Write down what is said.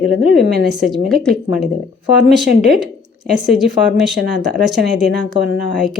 ಅಂದರೆ women SHG ಮೇಲೆ click ಮಾಡಿದ್ದೇವೆ. Formation date, SHG formation ಆದ ರಚನೆಯ ದಿನಾಂಕವನ್ನು ನಾವು ಆಯ್ಕೆ.